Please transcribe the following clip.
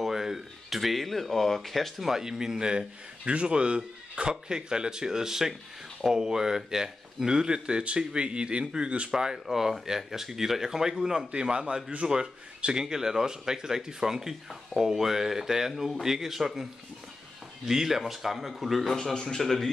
Dvæle og kaste mig i min lyserøde cupcake-relaterede seng og ja, nyde lidt tv i et indbygget spejl, og ja, jeg skal give dig. Jeg kommer ikke udenom, det er meget, meget lyserødt. Til gengæld er det også rigtig, rigtig funky, og da jeg nu ikke sådan lige lader mig skræmme af kulører, så synes jeg da lige,